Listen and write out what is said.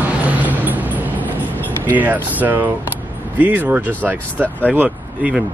Yeah, so these were just like, look, even